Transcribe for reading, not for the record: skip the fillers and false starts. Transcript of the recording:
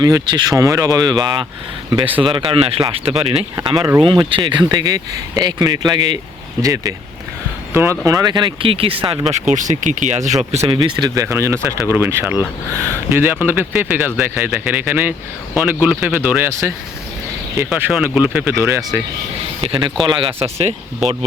আমি হচ্ছে সময়ের অভাবে বা ব্যস্ততার কারণে আসলে আসতে পারি নাই। আমার রুম হচ্ছে এখান থেকে 1 মিনিট লাগে যেতে। তো ওনার এখানে কি কি চাষবাস করছে, কি কি আছে সব কিছু আমি বিস্তারিত দেখানোর জন্য চেষ্টা করবো ইনশাআল্লাহ। যদি আপনাদেরকে পেঁপে গাছ দেখাই, দেখেন এখানে অনেকগুলো পেঁপে ধরে আছে, এ পাশে অনেকগুলো পেঁপে ধরে আছে। এখানে কলা গাছ আছে, বটবটি।